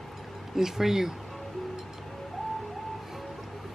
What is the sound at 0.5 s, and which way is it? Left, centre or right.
Speech, centre.